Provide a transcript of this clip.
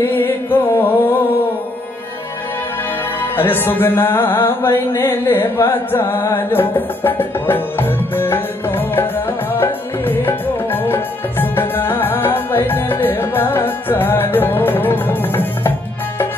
को। अरे सुगना बहने लेवा चालो भरत नो राई को, सुगना बहने लेवा चालो।